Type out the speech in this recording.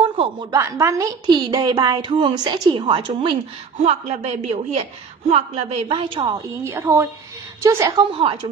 Khuôn khổ một đoạn văn ấy thì đề bài thường sẽ chỉ hỏi chúng mình hoặc là về biểu hiện hoặc là về vai trò ý nghĩa thôi, chứ sẽ không hỏi chúng.